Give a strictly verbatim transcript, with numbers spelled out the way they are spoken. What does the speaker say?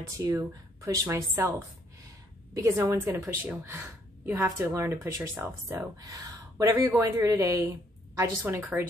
To push myself, because no one's gonna push you. You have to learn to push yourself. So whatever you're going through today, I just wanna encourage